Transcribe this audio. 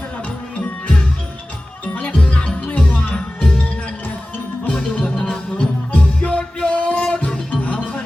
สระบุรี เขาเรียกลำไม่วาง นั่นนะสิ เขามาดูกับตาเขา หยุดหยุด เอา